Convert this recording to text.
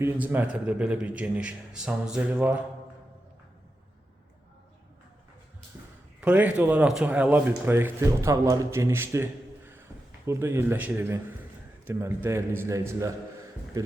Birinci mərtəbədə belə bir geniş sanuzeli var. Proyekt olaraq çox əla bir proyektdir. Otaqları genişdir. Burada yerləşir evin, deməli, dəyərli izləyicilər, belə.